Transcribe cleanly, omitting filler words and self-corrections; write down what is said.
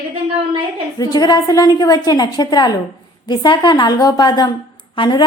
వృశ్చిక రాశిలోనికి వచ్చే నక్షత్రాలు విశాఖ 4వ పాదం, అనురాధ.